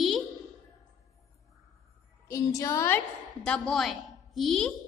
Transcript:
Injured the boy. He.